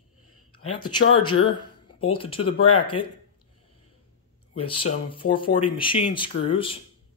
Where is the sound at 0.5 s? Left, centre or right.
Left.